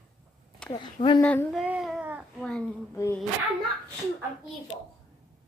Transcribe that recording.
Remember when we... I'm not cute, I'm evil.